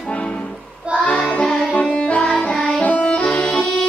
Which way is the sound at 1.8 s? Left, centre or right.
Left.